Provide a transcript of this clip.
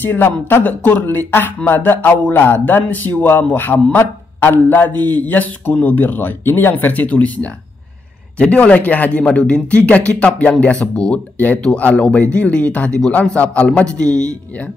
Lam tadhkur li Ahmad auladan siwa Muhammad alladhi yaskunu birrai. Ini yang versi tulisnya. Jadi oleh Kiai Haji Imaduddin tiga kitab yang dia sebut, yaitu Al-Ubaidili, Tahdhibul Ansab, Al-Majdi, ya.